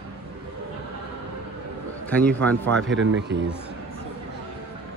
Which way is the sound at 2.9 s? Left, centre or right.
Right.